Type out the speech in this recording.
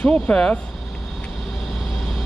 Toolpath.